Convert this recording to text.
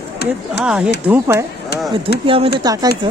हे धूप आहे, हे धूप यामध्ये टाकायचं.